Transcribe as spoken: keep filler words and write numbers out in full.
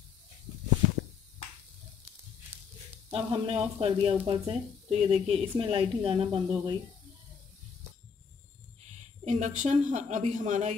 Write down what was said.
अब हमने ऑफ कर दिया ऊपर से, तो ये देखिए इसमें लाइटिंग आना बंद हो गई। इंडक्शन अभी हमारा।